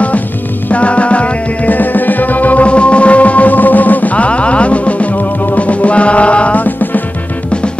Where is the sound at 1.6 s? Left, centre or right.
Left.